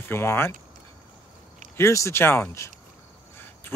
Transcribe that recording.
If you want. Here's the challenge.